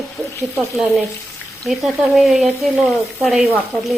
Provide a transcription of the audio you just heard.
चिपकलं नाही. इथं तर मी याची कढई वापरली.